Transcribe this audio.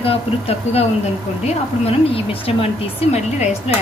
పులుపు తక్కువగా ఉందనుకోండి, అప్పుడు మనం ఈ మిశ్రమాన్ని తీసి మళ్ళీ రైస్లో.